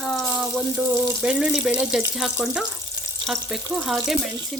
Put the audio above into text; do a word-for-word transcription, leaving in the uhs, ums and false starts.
ಒಂದು ಬೆಳ್ಳುಳ್ಳಿ ಬೇಳೆ ಜಜ್ಜಿ ಹಾಕ್ಕೊಂಡು ಹಾಕಬೇಕು. ಹಾಗೆ ಮೆಣಸಿನ.